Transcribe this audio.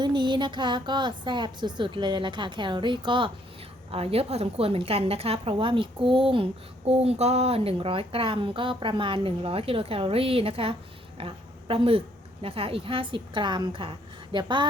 มื้อนี้นะคะก็แซ่บสุดๆเลยละค่ะแคลอรี่ก็ เยอะพอสมควรเหมือนกันนะคะ เพราะว่ามีกุ้ง กุ้งก็ 100 กรัมก็ประมาณ 100 กิโลแคลอรี่นะคะ ปลาหมึกนะคะอีก 50 กรัมค่ะ เดี๋ยวป้า